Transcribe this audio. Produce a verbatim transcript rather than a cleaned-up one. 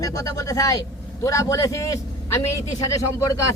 কথা বলতে চাই, তোরা বলেছিস আমি ইতির সাথে সম্পর্ক আছে।